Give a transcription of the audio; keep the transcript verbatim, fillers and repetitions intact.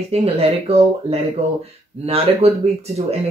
Let it go, let it go. Not a good week to do anything.